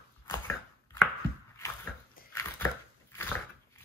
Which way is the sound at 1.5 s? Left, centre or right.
Centre.